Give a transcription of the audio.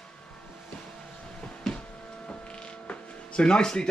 So nicely